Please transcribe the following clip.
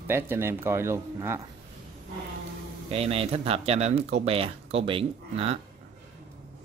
Test cho anh em coi luôn đó. Cây này thích hợp cho đánh câu bè, câu biển đó.